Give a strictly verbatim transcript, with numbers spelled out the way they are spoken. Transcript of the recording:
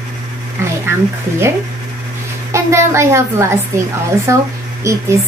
I Am Clear. And then I have Lasting also. It is